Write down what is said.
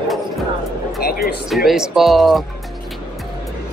Some baseball.